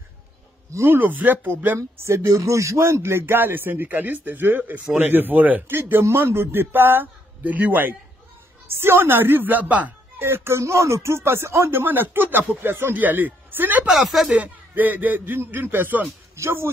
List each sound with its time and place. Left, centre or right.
0.7 s speech: right
1.8 s speech: right
10.2 s speech: right
13.9 s speech: centre
14.7 s speech: right